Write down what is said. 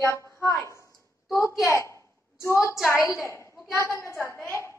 Up high. तो क्या है, जो चाइल्ड है वो क्या करना चाहता है?